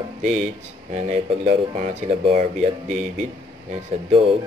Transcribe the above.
Updates. Ayan, naipaglaro pa nga sila Barbie at David. Ayan, sa dog.